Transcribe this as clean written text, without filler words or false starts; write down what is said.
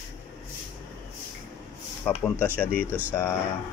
Papunta siya dito sa